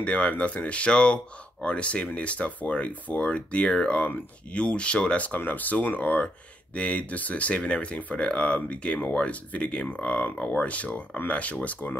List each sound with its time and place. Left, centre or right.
0.0 s speech: left